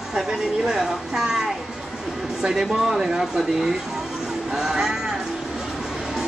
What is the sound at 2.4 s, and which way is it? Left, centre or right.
Speech, centre.